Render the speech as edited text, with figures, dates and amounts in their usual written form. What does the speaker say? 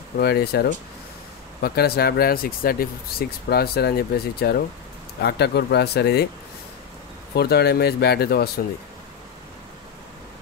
Provide చేశారు. పక్కన Snapdragon 636 processor అని చెప్పేసి ఇచ్చారు. ఆక్టాకోర్ ప్రాసెసర్ ఇది. 4000 mAh బ్యాటరీతో వస్తుంది.